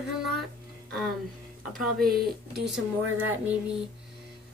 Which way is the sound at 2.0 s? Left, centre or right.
Right.